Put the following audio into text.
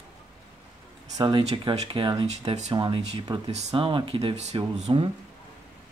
Essa lente aqui eu acho que é a lente, deve ser uma lente de proteção. Aqui deve ser o zoom.